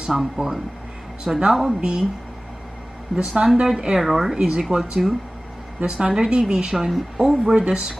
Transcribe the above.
Sample. So that will be the standard error is equal to the standard deviation over the